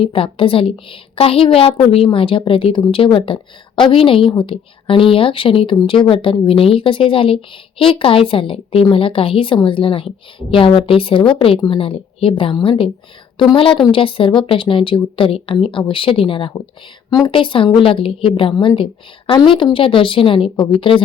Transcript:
प्राप्त झाली. काही वेळापूर्वी माझ्याप्रती तुमचे वर्तन अविनयी होते आणि या क्षणी तुमचे वर्तन विनयी कसे झाले? हे काय चाललंय ते मला काही समजलं नाही. यावर ते सर्व प्रेत म्हणाले, हे ब्राह्मणदेव, तुम्हाला तुमच्या सर्व प्रश्नांची उत्तरे आम्ही अवश्य देणार आहोत. मग ते सांगू लागले, हे ब्राह्मणदेव, आम्ही तुमच्या दर्शनाने पवित्र